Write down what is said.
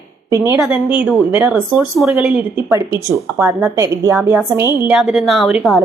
പിന്നീട് അതെന്ത് ചെയ്തു? ഇവരെ റിസോഴ്സ് മുറികളിൽ ഇരുത്തി പഠിപ്പിച്ചു. അപ്പൊ അന്നത്തെ വിദ്യാഭ്യാസമേ ഇല്ലാതിരുന്ന ആ ഒരു കാലത്ത്.